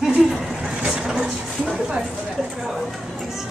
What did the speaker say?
Think about that.